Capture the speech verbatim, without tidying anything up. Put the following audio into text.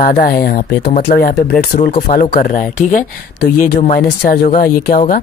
ज़्यादा है यहाँ पे, तो मतलब यहाँ पे ब्रेड्स रूल को फॉलो कर रहा है, ठीक है। तो ये जो माइनस चार्ज होगा ये क्या होगा?